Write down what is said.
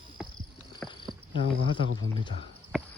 양호하다고 봅니다.